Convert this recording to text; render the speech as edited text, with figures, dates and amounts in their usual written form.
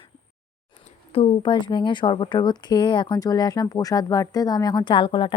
তো উপাস ভেঙে শরবত টরবত খেয়ে এখন চলে আসলাম প্রসাদ বাড়তে। তো আমি এখন চাল কলাটা।